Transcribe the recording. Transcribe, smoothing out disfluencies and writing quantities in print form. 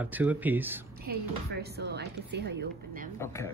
Two apiece. Here, you go first so I can see how you open them. Okay.